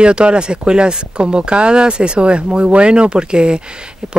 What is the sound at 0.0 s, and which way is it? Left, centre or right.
Speech, right.